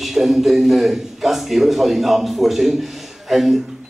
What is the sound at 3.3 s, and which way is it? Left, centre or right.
Speech, centre.